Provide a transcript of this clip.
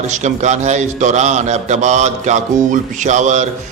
बारिश का इम्कान है। इस दौरान एबटाबाद, काकूल, पेशावर,